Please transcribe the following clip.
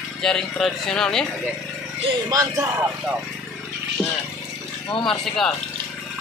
Jaring tradisional nih. Oke. Mantap. Nah, mau Marsekal.